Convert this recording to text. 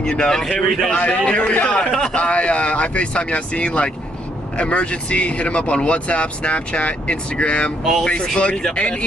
You know. And here we are. Here we are. I FaceTime Yassine, like, emergency, hit him up on WhatsApp, Snapchat, Instagram, Facebook, and